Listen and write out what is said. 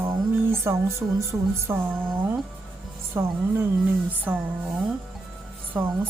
มี 2002 2112 2